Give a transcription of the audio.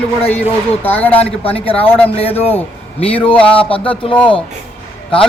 కూడా ఈరోజు తాగడానికి పనికి రావడం లేదు. మీరు ఆ పద్ధతిలో.